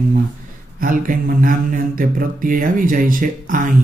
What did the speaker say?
આલ્કાઇનમાં નામને અંતે પ્રત્યય આવી જાય છે આઈન.